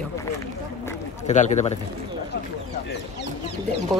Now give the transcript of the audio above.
¿Qué tal? ¿Qué te parece? Un poco.